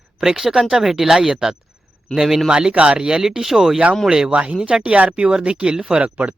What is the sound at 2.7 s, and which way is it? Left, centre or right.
Speech, right.